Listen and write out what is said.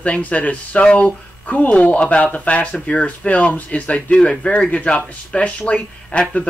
Things that is so cool about the Fast and Furious films is they do a very good job, especially after the